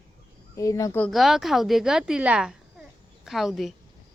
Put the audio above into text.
ए नको ग, खाऊ दे ग तिला, खाऊ दे.